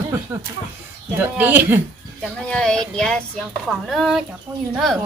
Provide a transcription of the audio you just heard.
Được đi. Cho nó đĩa xiang khoảng nữa cho không như nữa.